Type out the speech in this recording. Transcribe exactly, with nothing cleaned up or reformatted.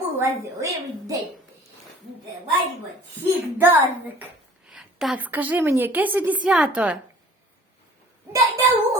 Важливий день. Називаємо всіх дозик. Так, скажи мені, яке сьогодні свято? Дай.